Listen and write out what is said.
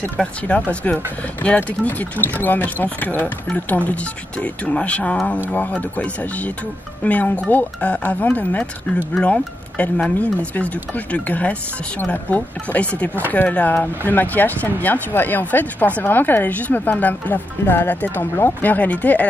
Cette partie-là parce que il y a la technique et tout, tu vois, mais je pense que le temps de discuter et tout machin, de voir de quoi il s'agit et tout. Mais en gros, avant de mettre le blanc, elle m'a mis une espèce de couche de graisse sur la peau et c'était pour que le maquillage tienne bien, tu vois. Et en fait, je pensais vraiment qu'elle allait juste me peindre la tête en blanc, mais en réalité, elle